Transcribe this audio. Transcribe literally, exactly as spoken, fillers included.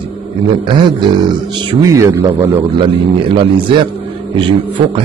إذا هاد شوية la valeur de la ligne la lisière يجي فوق.